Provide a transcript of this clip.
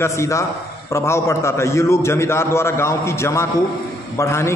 सीधा प्रभाव पड़ता था। ये लोग जमींदार द्वारा गांव की जमा को बढ़ाने।